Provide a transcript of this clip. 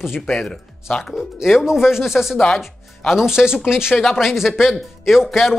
De pedra, saca? Eu não vejo necessidade. A não ser se o cliente chegar pra gente e dizer: Pedro, eu quero